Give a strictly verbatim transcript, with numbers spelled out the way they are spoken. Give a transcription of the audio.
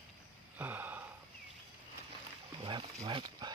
แวบแวบ